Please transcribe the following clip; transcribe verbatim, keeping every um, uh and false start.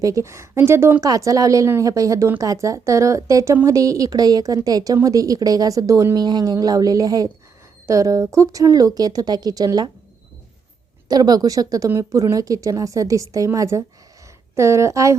पैकी. आणि जे दोन काचा लावलेल्या ना, ह्या ह्या दोन काचा, तर त्याच्यामध्ये इकडे एक आणि त्याच्यामध्ये इकडे एक, असं दोन मी हँगिंग लावलेले आहेत. तर खूप छान लुक येत होता किचनला. तर बघू शकता तुम्ही, पूर्ण किचन असं दिसतंय माझं. तर आय.